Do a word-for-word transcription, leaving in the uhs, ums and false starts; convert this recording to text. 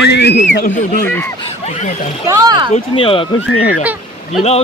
उठाओ उठाओ, क्या हुआ? कुछ नहीं होगा, कुछ नहीं होगा, गीला।